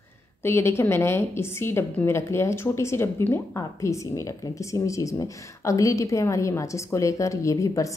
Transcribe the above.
तो ये देखिए मैंने इसी डब्बी में रख लिया है, छोटी सी डब्बी में, आप भी इसी में रख लें किसी भी चीज़ में। अगली टिप है हमारी ये माचिस को लेकर, ये भी।